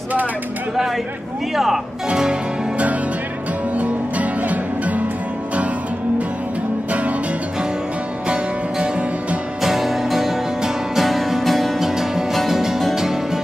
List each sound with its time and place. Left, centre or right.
1.5 s speech: centre
2.0 s music: centre
3.7 s music: right
6.9 s music: right
8.3 s music: centre
9.6 s music: centre
11.8 s music: centre